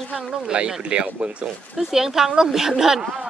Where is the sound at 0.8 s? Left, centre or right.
Right.